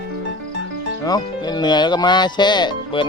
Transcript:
เอาเล่นเหนื่อยแล้วก็มาแช่เปิด